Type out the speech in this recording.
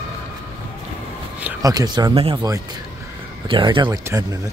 Okay, so I may have like, okay, I got like 10 minutes.